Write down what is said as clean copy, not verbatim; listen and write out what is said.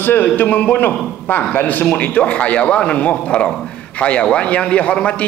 Itu membunuh. Faham? Kerana semut itu hayawanun muhtaram. Hayawan yang dihormati.